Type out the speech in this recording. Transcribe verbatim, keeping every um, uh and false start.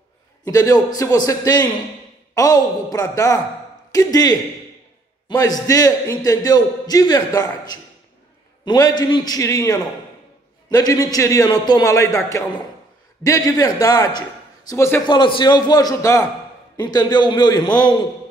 Entendeu? Se você tem algo para dar, que dê. Mas dê, entendeu? De verdade. Não é de mentirinha, não. Não é de mentirinha, não. Toma lá e dá aquela, não. Dê de verdade. Se você fala assim, eu vou ajudar, entendeu? O meu irmão,